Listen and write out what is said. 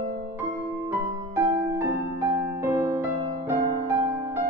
(no speech)